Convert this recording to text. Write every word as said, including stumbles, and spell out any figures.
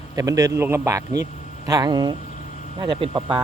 แต่มันเดินลงลำบากนี้ทาง น่าจะเป็นประปา